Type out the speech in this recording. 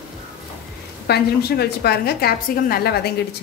இப்போ 5 நிமிஷம் கழித்து பாருங்கள், கேப்சிகம் நல்லா வதங்கிடுச்சு.